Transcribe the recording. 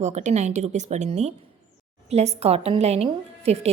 ఒకటి 90 రూపీస్ పడింది. Plus cotton lining 50.